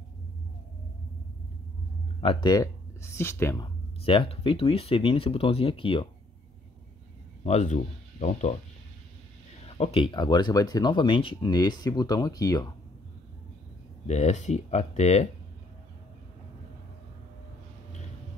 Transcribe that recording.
Até sistema, certo? Feito isso, você vem nesse botãozinho aqui, ó, no azul, dá um toque. Ok, agora você vai descer novamente nesse botão aqui, ó. Desce até